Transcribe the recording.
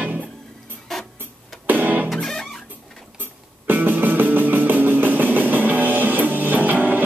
(no speech)